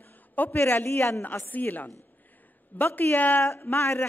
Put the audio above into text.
أوبراليا أصيلا. بقي مع.